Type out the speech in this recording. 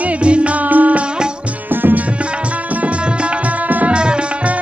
बिना।